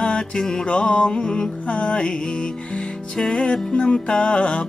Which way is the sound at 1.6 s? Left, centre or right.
Left.